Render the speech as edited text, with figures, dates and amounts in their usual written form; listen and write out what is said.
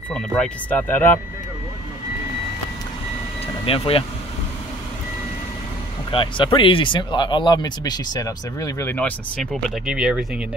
Foot on the brake to start that up. Turn that down for you. Okay, so pretty easy, simple. I love Mitsubishi setups. They're really, really nice and simple, but they give you everything you need.